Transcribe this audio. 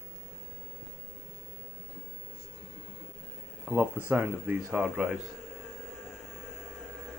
I love the sound of these hard drives.